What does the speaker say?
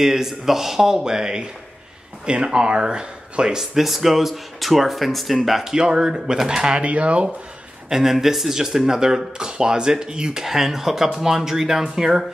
Is the hallway in our place. This goes to our fenced-in backyard with a patio. And then this is just another closet. You can hook up laundry down here.